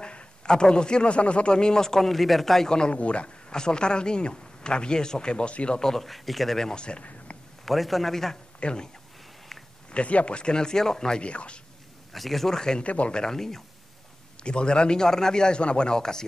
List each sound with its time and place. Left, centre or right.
0.0 s speech: centre
2.7 s speech: centre
5.8 s speech: centre
6.7 s speech: centre
7.6 s speech: centre
8.5 s speech: centre
9.9 s speech: left
12.1 s speech: centre
12.8 s speech: left
13.2 s speech: centre
14.4 s speech: centre